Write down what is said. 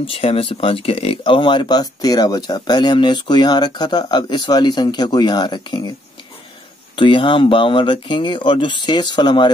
6 में से 5 गया 1। अब हमारे पास 13 बचा। पहले हमने इसको यहाँ रखा था, अब इस वाली संख्या को यहाँ रखेंगे, तो यहाँ हम 52 रखेंगे और जो शेषफल हमारे